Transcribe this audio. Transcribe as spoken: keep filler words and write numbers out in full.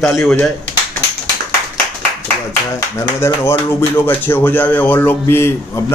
ताली हो जाए। चलो अच्छा है नर्मदा बहन, और लोग भी लोग अच्छे हो जावे और लोग भी अपना।